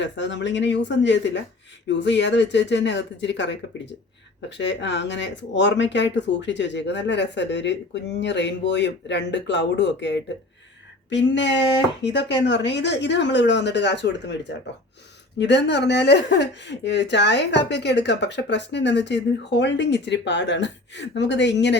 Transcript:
രസം. അത് നമ്മളിങ്ങനെ യൂസൊന്നും ചെയ്യത്തില്ല. യൂസ് ചെയ്യാതെ വെച്ച് വെച്ച് തന്നെ അകത്ത് ഇച്ചിരി കറയൊക്കെ പിടിച്ച്. പക്ഷേ അങ്ങനെ ഓർമ്മയ്ക്കായിട്ട് സൂക്ഷിച്ച് വെച്ചേക്കും. നല്ല രസമല്ലേ, ഒരു കുഞ്ഞ് റെയിൻബോയും രണ്ട് ക്ലൗഡും ഒക്കെ ആയിട്ട്. പിന്നെ ഇതൊക്കെ എന്ന് പറഞ്ഞാൽ ഇത് നമ്മളിവിടെ വന്നിട്ട് കാശ് കൊടുത്ത് മേടിച്ചാട്ടോ. ഇതെന്ന് പറഞ്ഞാൽ ചായയും കാപ്പിയൊക്കെ എടുക്കാം, പക്ഷെ പ്രശ്നം എന്താണെന്ന് വെച്ചാൽ ഇത് ഹോൾഡിങ് ഇച്ചിരി പാടാണ്. നമുക്കിത് ഇങ്ങനെ.